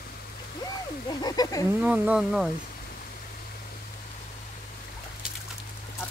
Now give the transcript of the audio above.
No, no, no.